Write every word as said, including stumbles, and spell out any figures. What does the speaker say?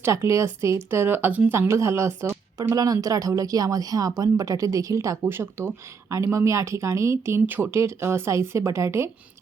टाकले असते तर अजून चांगलं झालं असतं, पण मला नंतर आठवलं की यामध्ये आपण बटाटे देखील टाकू शकतो. आणि मग मी या ठिकाणी तीन छोटे साईजचे बटाटे.